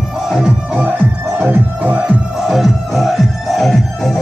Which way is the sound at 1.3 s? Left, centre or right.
Right.